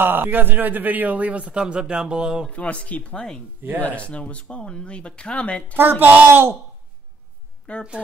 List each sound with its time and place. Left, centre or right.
0.0 s a man's voice: right; by 2.4 s centre
2.5 s speech: left
5.8 s speech: right
7.7 s speech: centre